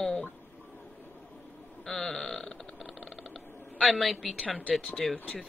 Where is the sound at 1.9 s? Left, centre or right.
Centre.